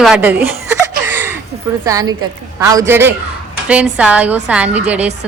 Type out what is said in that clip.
పడ్డది. ఇప్పుడు శాన్విక్ అక్క ఆవు జడే ఫ్రెండ్స్, అయ్యో శాన్వి జడేస్తుంది.